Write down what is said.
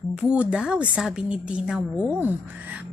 Boo daw, sabi ni Deanna Wong.